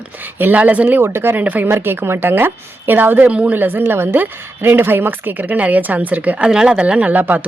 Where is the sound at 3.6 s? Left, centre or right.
Right.